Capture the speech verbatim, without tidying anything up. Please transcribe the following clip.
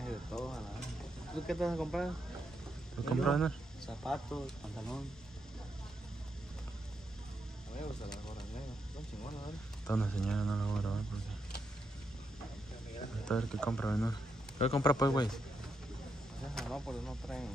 Hay de todo a la vez. ¿Tú qué te vas a comprar? ¿Qué comprar, Venor? Zapatos, pantalón. A mí me gustan las gorras negras. Son chingonas, ¿verdad? Está una señora, no la voy a grabar porque... Ahorita a ver qué compra, Venor. ¿Qué compra pues, güey? O sea, no, porque no traen.